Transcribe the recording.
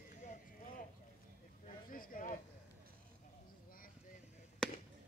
Francisco was there. This is his last day in America.